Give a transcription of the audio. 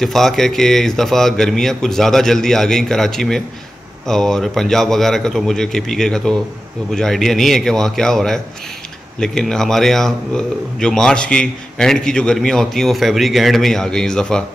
इत्तेफाक है कि इस दफ़ा गर्मियाँ कुछ ज़्यादा जल्दी आ गई कराची में, और पंजाब वगैरह का तो मुझे KPK का तो मुझे आइडिया नहीं है कि वहाँ क्या हो रहा है, लेकिन हमारे यहाँ जो मार्च की एंड की जो गर्मियाँ होती हैं वो फरवरी के एंड में ही आ गई इस दफ़ा।